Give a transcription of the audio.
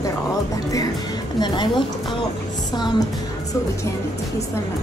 They're all back there. And then I left out some so we can taste them.